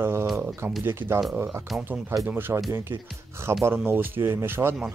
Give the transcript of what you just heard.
Камбудие ки дар аккаунтон пайдо мешавад ё ин ки хабару новостиҳое мешавад, ман.